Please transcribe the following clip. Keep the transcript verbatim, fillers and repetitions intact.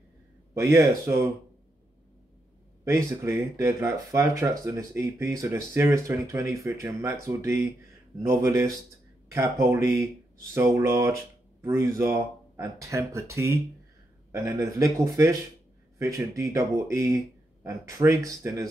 But yeah, so basically there's like five tracks on this E P. So there's Serious twenty twenty featuring Maxwell D, Novelist, Capo Lee, So Large, Bruiser, and Temper T. And then there's Little Fish featuring D double E and Triggs. Then there's